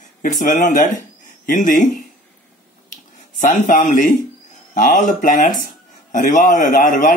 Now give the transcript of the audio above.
It's well known that in the sun family, all the planets are revolved.